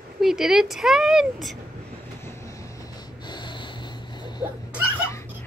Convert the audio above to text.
We did a tent!